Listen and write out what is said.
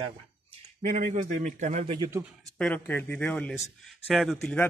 Agua. Bien, amigos de mi canal de YouTube, espero que el video les sea de utilidad.